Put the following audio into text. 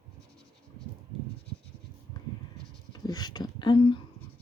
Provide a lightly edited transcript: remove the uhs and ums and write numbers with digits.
Tu jeszcze N.